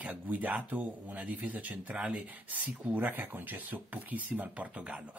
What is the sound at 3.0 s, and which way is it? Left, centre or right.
Speech, right.